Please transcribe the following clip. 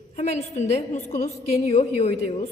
Hemen üstünde musculus geniohyoideus.